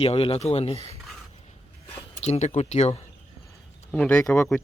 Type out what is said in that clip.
ตี๋ยวอยู่แล้วทุกวันนี้ กินแต่ก๋วยเตี๋ยว มื้อใดก็ว่าก๋วย